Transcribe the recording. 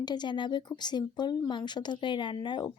জানাবে। খুব সিম্পল মাংস তরকারি রান্নার।